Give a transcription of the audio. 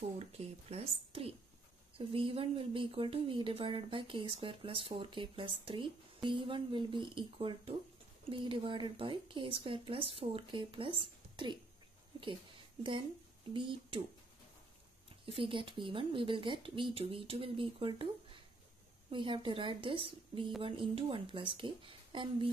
4k plus 3. So V1 will be equal to V divided by k square plus 4k plus 3. V1 will be equal to V divided by k square plus 4k plus 3. Okay, then V2. If we get V1, we will get V2. V2 will be equal to, we have derived this V1 into 1 plus k, and